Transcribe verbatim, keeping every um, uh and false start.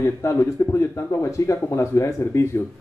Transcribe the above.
Proyectarlo. Yo estoy proyectando a Aguachica como la ciudad de servicios.